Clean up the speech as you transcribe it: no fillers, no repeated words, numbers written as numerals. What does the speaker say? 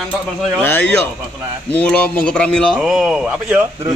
Tok Bang Soleh ya. Lah iya. Oh, Bang Soleh. Mula monggo pramila. Oh, apik ya.